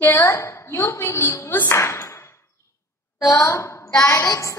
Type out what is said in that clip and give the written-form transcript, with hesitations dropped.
Here you will use the direct.